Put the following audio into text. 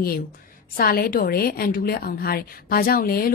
ခဲ့ဘူး။စာလဲတော်တယ် N2 လဲအောင်ထားတယ်။ဘာကြောင့်လဲ။